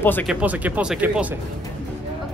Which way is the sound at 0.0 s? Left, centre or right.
Centre.